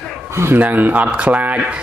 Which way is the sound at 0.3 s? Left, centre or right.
Right.